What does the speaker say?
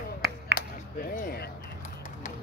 Damn.